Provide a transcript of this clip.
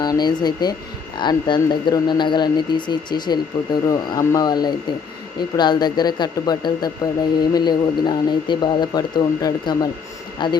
అనేసి అయితే తన దగ్గర ఉన్న నగలన్నీ తీసి ఇచ్చేసి వెళ్ళిపోతారు అమ్మ వాళ్ళైతే. ఇప్పుడు వాళ్ళ దగ్గర కట్టుబట్టలు తప్ప ఏమీ లేవు వదిన అని అయితే బాధపడుతూ ఉంటాడు కమల్. అది.